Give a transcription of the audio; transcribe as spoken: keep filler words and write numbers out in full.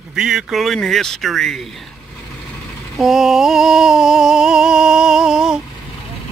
Vehicle in history. Oh.